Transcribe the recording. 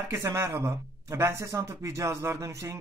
Herkese merhaba. Ben Sesan Tıbbi Cihazlar'dan Hüseyin.